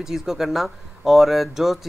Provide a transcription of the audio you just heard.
चीज़ को करना और जो।